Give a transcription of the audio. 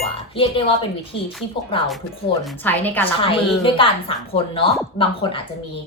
เรียกได้ว่าเป็นวิธีที่พวกเราทุกคน ใช้ในการใช้ รับมือ ด้วยกัน3คนเนาะบางคนอาจจะมี